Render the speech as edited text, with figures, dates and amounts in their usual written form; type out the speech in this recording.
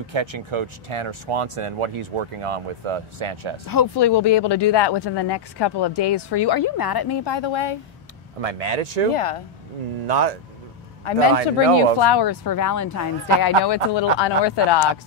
Catching coach Tanner Swanson and what he's working on with Sanchez. Hopefully we'll be able to do that within the next couple of days for you. Are you mad at me, by the way? Am I mad at you? Yeah. Not. I meant to bring you flowers for Valentine's Day. I know it's a little unorthodox.